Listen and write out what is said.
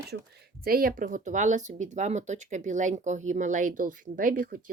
Це я приготувала собі два моточка біленького Himalaya Dolphin Baby. Хотіла.